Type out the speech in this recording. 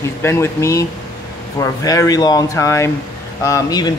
He's been with me for a very long time. Even